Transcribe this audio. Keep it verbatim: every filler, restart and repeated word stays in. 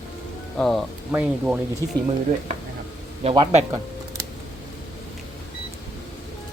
เอ่อไม่ดวงเนี่ยอยู่ที่ฝีมือด้วยนะครับ เดี๋ยววัดแบตก่อน